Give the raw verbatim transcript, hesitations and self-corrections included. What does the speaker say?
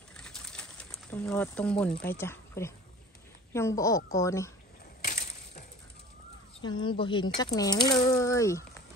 ต้องรอต้องหมุนไปจ้ะพูดดิ ยังบ่ออกก่อนนี่ ยังบ่เห็นจักแหนงเลย